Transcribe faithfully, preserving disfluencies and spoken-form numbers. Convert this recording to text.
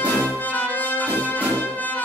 (no speech)